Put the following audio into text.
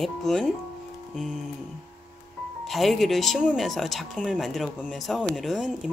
예쁜 다육이를 심으면서 작품을 만들어 보면서 오늘은.